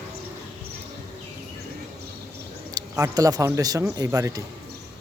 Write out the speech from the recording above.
আটতলা foundation এই বাড়িটি।